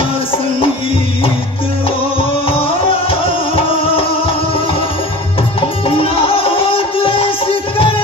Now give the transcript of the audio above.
संगीत। ना द्वेष।